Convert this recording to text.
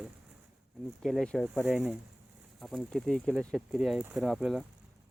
आणि केल्याशिवाय पर्याय नाही. आपण कितीही केलं, शेतकरी आहे तर आपल्याला.